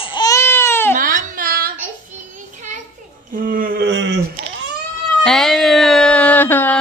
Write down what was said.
Mamma!